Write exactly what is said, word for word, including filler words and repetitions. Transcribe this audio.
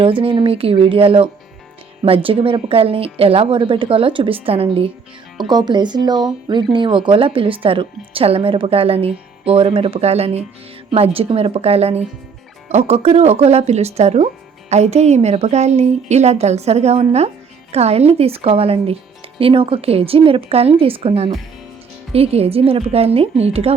ఈరోజు నేను మీకు ఈ వీడియోలో మజ్జిగ మిరపకాయలని ఎలా ఊరబెట్టుకోవాలో చూపిస్తానండి. ఒక్కో ప్లేసుల్లో వీటిని ఒక్కోలా పిలుస్తారు. చల్ల మిరపకాయలని, ఊర మిరపకాయలని, మజ్జిగ మిరపకాయలని ఒక్కొక్కరు ఒక్కోలా పిలుస్తారు. అయితే ఈ మిరపకాయల్ని ఇలా దలసరిగా ఉన్న కాయల్ని తీసుకోవాలండి. నేను ఒక కేజీ మిరపకాయలని తీసుకున్నాను. ఈ కేజీ మిరపకాయల్ని నీట్గా